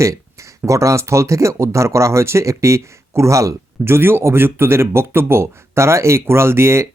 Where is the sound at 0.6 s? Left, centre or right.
Right.